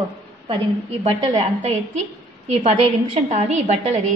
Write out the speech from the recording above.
10 ఈ బట్టలు అంతా ఎత్తి ఈ 15 నిమిషం తాలి ఈ బట్టలు.